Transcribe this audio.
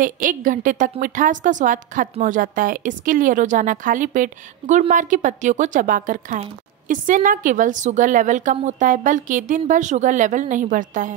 1 घंटे तक मिठास का स्वाद खत्म हो जाता है। इसके लिए रोजाना खाली पेट गुड़मार की पत्तियों को चबाकर खाएं। इससे न केवल शुगर लेवल कम होता है बल्कि दिन भर शुगर लेवल नहीं बढ़ता है।